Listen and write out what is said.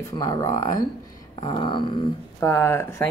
For my ride. But thank